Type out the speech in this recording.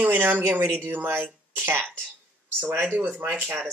Anyway, now I'm getting ready to do my cat. So what I do with my cat is